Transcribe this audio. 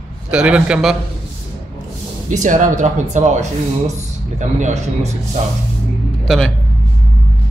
تقريبا كام بقى؟ دي سعرها بتروح من 27 ونص ل 28 ونص ل 29. تمام.